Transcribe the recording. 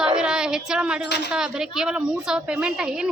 ಹೆಚ್ಚಳ ಮಾಡಿರುವಂಥ ಬರೀ ಕೇವಲ 3,000 ಪೇಮೆಂಟ್ ಏನು.